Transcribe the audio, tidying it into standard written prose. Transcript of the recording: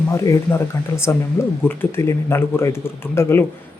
సుమారు 7:30 గంటల సమయంలో గుర్తు తెలియని నలుగురు ఐదుగురు దుండగులు.